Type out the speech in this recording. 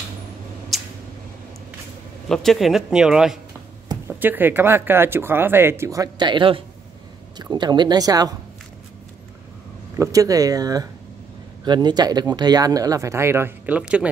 Lốp trước thì nứt nhiều rồi. Lốp trước thì các bác chịu khó về chịu khó chạy thôi, chứ cũng chẳng biết nói sao. Lốp trước thì gần như chạy được một thời gian nữa là phải thay rồi. Cái lốp trước này.